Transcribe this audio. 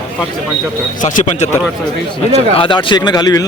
775. 775. आज 801 न खाली होईल.